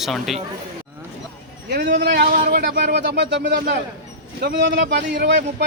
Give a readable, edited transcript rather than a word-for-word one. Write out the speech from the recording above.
70. 850, 60, 70, 60, 90, 900, 910, 20, 30.